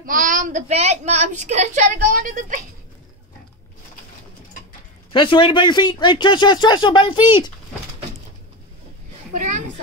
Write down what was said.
Mom, the bed. Mom, she's gonna try to go under the bed. Tressa, right by your feet. Right, Tressa, by your feet. Put her on the side.